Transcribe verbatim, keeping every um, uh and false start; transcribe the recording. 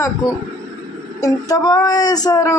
నాకు. ఎంత బాగా వేశారు.